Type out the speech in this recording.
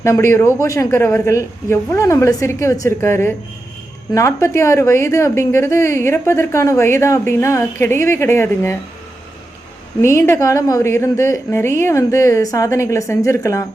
நம்முடைய ரோபோ சங்கர் அவர்கள் எவ்வளோ நம்மளை சிரிக்க வச்சிருக்காரு. 46 வயது அப்படிங்கிறது இறப்பதற்கான வயதா அப்படின்னா கிடையவே கிடையாதுங்க. நீண்ட காலம் அவர் இருந்து நிறைய சாதனைகளை செஞ்சுருக்கலாம்.